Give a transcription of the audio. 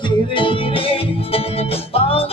Tiri-tiri.